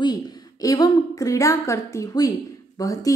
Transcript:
हुई एवं क्रीड़ा करती हुई बहती।